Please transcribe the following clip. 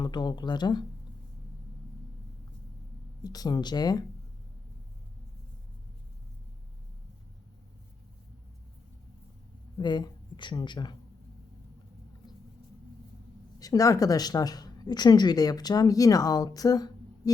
Bu dolguları. İkinci ve üçüncü. Şimdi arkadaşlar üçüncüyü de yapacağım. Yine 6.